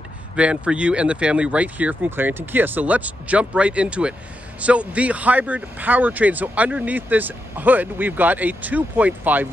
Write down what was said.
van for you and the family right here from Clarington Kia. So let's jump right into it. So the hybrid powertrain. So underneath this hood, we've got a 2.5